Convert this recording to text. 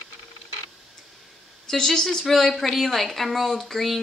So it's just this really pretty like emerald green